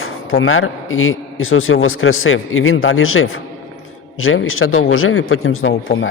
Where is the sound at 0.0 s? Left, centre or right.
Left.